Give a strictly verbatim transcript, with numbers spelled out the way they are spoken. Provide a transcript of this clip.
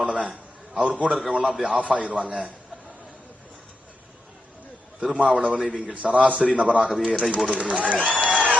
அவர் கூட இருக்கவங்க எல்லாம் அப்படி ஆஃப் ஆயிருவாங்க. திருமாவளவனை நீங்கள் சராசரி நபராகவே எடை போடுகிறீர்கள்.